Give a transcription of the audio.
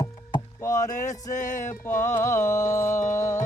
পরের সে পর।